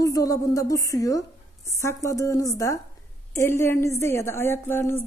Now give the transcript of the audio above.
Buzdolabında bu suyu sakladığınızda ellerinizde ya da ayaklarınızda.